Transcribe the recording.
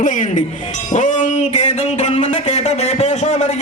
వేయండి. ఓం కేతం కృన్మన కేత వేపేశో.